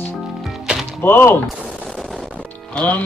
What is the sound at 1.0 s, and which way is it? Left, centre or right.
Speech, left.